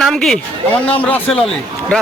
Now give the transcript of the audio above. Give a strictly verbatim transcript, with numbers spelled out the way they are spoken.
নাম কি? আমার নাম রাসেল আলী।